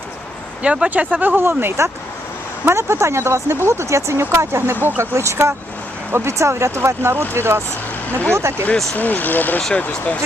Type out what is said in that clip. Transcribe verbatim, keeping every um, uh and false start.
Я вибачаюся, ви головний, так? У мене питання до вас: не було тут Яценюка, Тягнибока, Кличка? Обіцяв врятувати народ від вас. Не було таких? Пресс-службу обращайтесь, там.